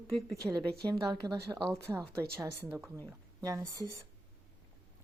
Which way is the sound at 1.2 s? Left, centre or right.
Right.